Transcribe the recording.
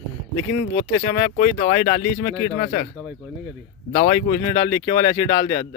लेकिन बोते समय कोई दवाई डाली इसमें, कीटनाशक? दवाई कोई नहीं करी, दवाई कुछ नहीं डाली, केवल ऐसे ही डाल दिया।